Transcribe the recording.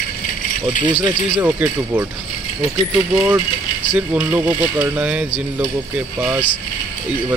और दूसरा चीज़ है okay to board. Okay to board सिर्फ उन लोगों को करना है जिन लोगों के पास।